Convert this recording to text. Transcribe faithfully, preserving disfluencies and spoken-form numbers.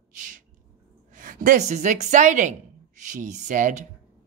This is exciting, she said.